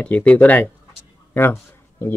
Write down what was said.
Triệt tiêu tới đây, thấy không?